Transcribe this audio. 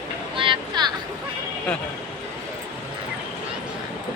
మా అక్క.